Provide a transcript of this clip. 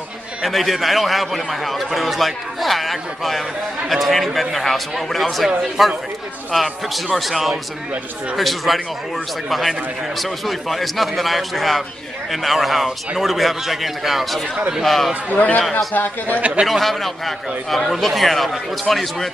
And they did. I don't have one in my house, but it was like, yeah, an actor would probably have a tanning bed in their house. Or whatever. I was like, perfect. Pictures of ourselves and pictures of riding a horse, like behind the computer. So it was really fun. It's nothing that I actually have in our house, nor do we have a gigantic house. You don't have an alpaca there? We don't have an alpaca. We're looking at alpaca. What's funny is we went